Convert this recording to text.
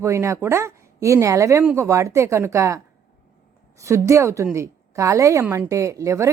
పోయినా కూడా ఈ నేలవేము వాడితే కనుక శుద్ధి అవుతుంది. కాలేయం అంటే లివర్.